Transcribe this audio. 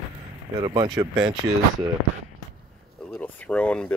Got a bunch of benches, a little throne.